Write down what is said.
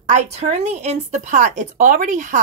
I turn the Instapot, it's already hot.